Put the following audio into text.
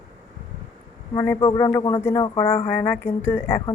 মানে প্রোগ্রামটা কোনোদিনও করা হয় না, কিন্তু এখন।